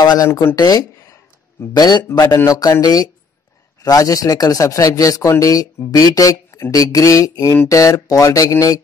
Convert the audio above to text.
కావాలనుకుంటే bell button నొక్కండి. రాజేష్ లెక్కలు సబ్స్క్రైబ్ చేసుకోండి. BTech, degree, inter, polytechnic.